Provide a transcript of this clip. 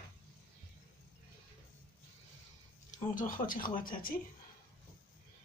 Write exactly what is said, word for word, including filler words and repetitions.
هادو خوتي خواتاتي.